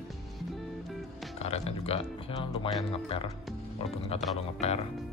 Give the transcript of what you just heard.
Karetnya juga ya lumayan ngeper, walaupun nggak terlalu ngeper.